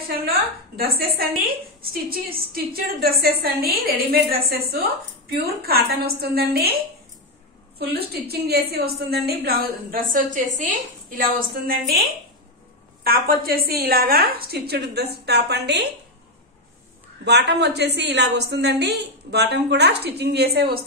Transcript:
లో డ్రెస్సెస్ అండి, stitched dresses అండి, readymade dresses, pure cotton వస్తుందండి. ఫుల్ స్టిచ్చింగ్ చేసి వస్తుందండి. బ్లౌజ్ డ్రెస్ వచ్చేసి ఇలా వస్తుందండి. టాప్ వచ్చేసి ఇలాగా stitched dress top అండి. బాటమ్ వచ్చేసి ఇలాగ వస్తుందండి. బాటమ్ కూడా స్టిచ్చింగ్ చేసే వస్తుంది.